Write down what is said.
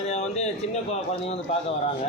இதை வந்து சின்ன குழந்தைங்க வந்து பார்க்க வராங்க.